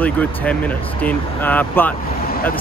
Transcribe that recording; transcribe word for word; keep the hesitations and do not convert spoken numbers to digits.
Really good ten minute stint, uh, but at the